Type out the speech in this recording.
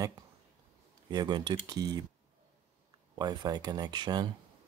We are going to keep Wi-Fi connection.